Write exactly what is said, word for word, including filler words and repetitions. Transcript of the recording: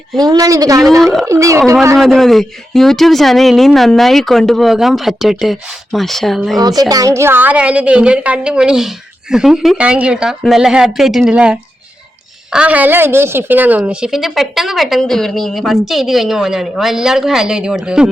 നിങ്ങൾ ഇത് കാണുക. എന്റെ ഓ, മതി മതി മതി. യൂട്യൂബ് ചാനൽ ഇനിയും നന്നായി കൊണ്ടുപോകാൻ പറ്റട്ടെ, മാഷാ അല്ലാ. Okay, thank you. ആരായാലും ഇത് എഴുതിയത് അടിപൊളി, thank you കേട്ടോ. നല്ല ഹാപ്പി ആയിട്ടുണ്ടല്ലേ? ആ, ഹലോ, ഇത് ഷിഫിനാ തോന്നുന്നു. ഷിഫിന്റെ പെട്ടെന്ന് പെട്ടെന്ന് തീർന്നിരുന്നു. ഫസ്റ്റ് ചെയ്ത് കഴിഞ്ഞ ഓനാണ്. ഓൻ എല്ലാവർക്കും ഹലോ എഴുതി കൊടുത്തു.